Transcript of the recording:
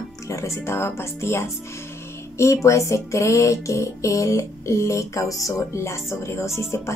Le recetaba pastillas y pues se cree que él le causó la sobredosis de